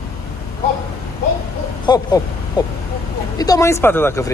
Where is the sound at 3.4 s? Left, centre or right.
Centre.